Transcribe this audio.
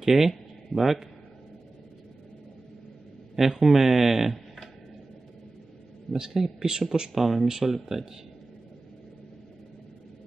Ok, back. Έχουμε. Βασικά πίσω πώς πάμε, μισό λεπτάκι.